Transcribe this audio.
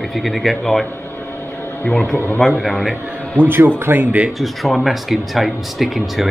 If you're going to get like, you want to put a motor down it, once you've cleaned it, just try masking tape and sticking to